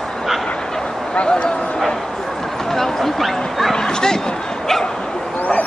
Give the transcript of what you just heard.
War auf Sicherheit. Steh!